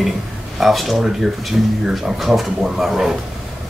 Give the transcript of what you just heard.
I've started here for 2 years. I'm comfortable in my role.